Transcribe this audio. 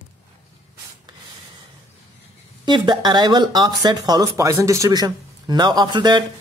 If the arrival of set follows Poisson distribution. Now after that,